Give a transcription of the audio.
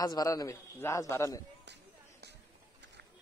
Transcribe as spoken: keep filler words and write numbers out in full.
জাহাজ ভাড়া নেবে, জাহাজ ভাড়া নেবে।